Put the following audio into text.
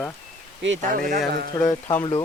आणि आम्ही थोडं थांबलो.